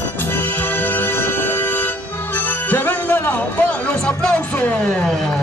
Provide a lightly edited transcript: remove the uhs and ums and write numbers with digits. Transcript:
Que vengan los aplausos.